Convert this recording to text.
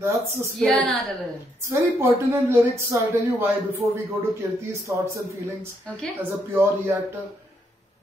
That's the spirit. You're not alone. It's very pertinent lyrics. I'll tell you why before we go to Kirti's thoughts and feelings. Okay. As a pure reactor.